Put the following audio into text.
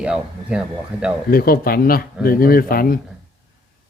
เอาแค่บอกเขาเจ้า เลขความฝันเนาะเลขนิมิตฝัน